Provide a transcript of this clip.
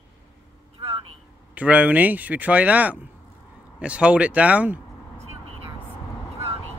Dronie. Dronie. Should we try that? Let's hold it down. 2 meters. Dronie.